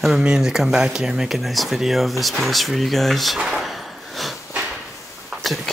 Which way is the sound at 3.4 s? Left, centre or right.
Centre.